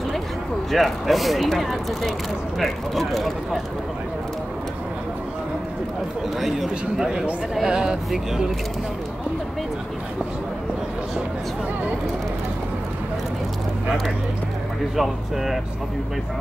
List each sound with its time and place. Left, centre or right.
0.7 s speech: centre
6.4 s speech: centre
15.0 s speech: centre